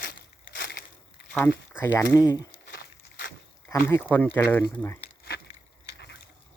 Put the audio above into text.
ความขยันนี่ ทำให้คนเจริญขึ้นมา